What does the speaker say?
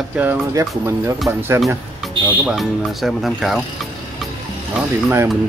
Ghép của mình cho các bạn xem nha. Rồi các bạn xem và tham khảo. Đó thì hôm nay mình.